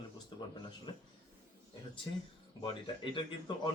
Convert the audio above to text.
বুঝতে পারবেন আসলে। এ হচ্ছে বডিটা, এটা কিন্তু।